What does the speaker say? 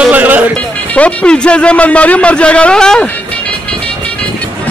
लग रहा है। वो पीछे से मत मारियो, मर जाएगा ना।